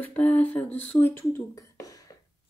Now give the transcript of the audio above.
Peuvent pas faire de saut et tout, donc.